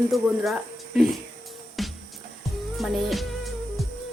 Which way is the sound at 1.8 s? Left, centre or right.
Centre.